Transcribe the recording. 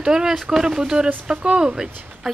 Которую я скоро буду распаковывать. А